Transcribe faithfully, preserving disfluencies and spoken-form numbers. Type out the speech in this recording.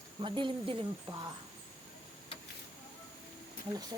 Madilim-dilim pa. Alas.